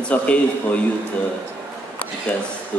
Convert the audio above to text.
It's okay for you to because to.